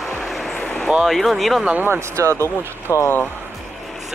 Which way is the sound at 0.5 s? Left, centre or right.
Left.